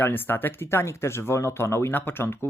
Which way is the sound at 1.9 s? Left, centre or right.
Left.